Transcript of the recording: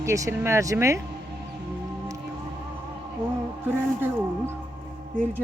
Yeşil mercimeği. O krel de olur. Belce.